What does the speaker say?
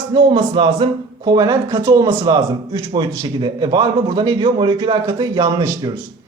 Ne olması lazım? Kovalent katı olması lazım. 3 boyutlu şekilde. Var mı? Burada ne diyor? Moleküler katı yanlış diyoruz.